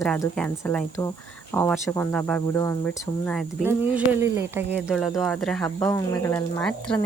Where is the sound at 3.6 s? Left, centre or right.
Centre.